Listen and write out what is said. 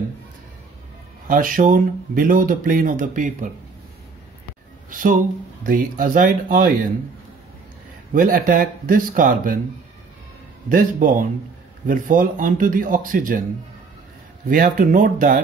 Are shown below the plane of the paper. So the azide ion will attack this carbon, this bond will fall onto the oxygen. We have to note that.